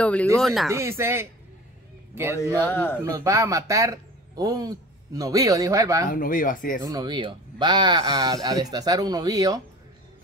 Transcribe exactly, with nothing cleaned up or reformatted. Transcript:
Dice, Obligó nada. Dice que No no, nos va a matar un novillo, dijo él, va. Ah, un novillo, así es. Un novillo. Va a, a destazar un novillo.